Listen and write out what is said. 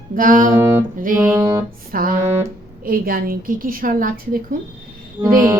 গা রে সা। এই গানে কি কি স্বর লাগছে দেখুন। রে।